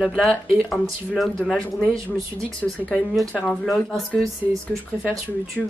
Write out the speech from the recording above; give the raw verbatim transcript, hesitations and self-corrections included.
Blabla et un petit vlog de ma journée. Je me suis dit que ce serait quand même mieux de faire un vlog parce que c'est ce que je préfère sur YouTube.